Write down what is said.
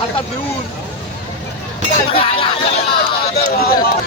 हातात देऊन.